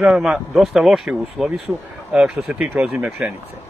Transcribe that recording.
Državama dosta loši uslovi su što se tiče ozime pšenice.